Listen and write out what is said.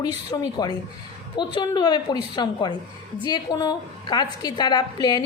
পরিশ্রমী করে, প্রচণ্ডভাবে পরিশ্রম করে। যে কোনো কাজকে তারা প্ল্যানিং।